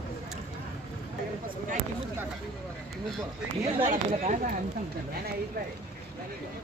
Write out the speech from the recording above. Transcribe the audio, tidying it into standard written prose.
तुला काय सांग.